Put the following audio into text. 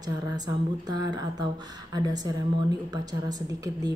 Acara sambutan atau ada seremoni upacara sedikit di